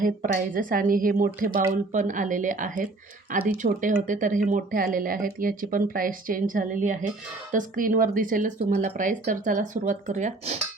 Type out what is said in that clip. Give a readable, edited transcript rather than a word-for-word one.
आहेत प्राइजेस. आणि हे मोठे बाऊल पण आलेले आहेत. आधी छोटे होते, तर हे मोठे आलेले आहेत. याची पण प्राईस चेंज झालेली आहे. तर स्क्रीनवर दिसेलच तुम्हाला प्राईस. तर चला सुरुवात करूया.